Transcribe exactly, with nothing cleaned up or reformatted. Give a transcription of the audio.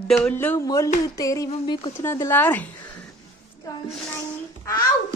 डोलू मोलू तेरी मम्मी कुछ ना दिला रही।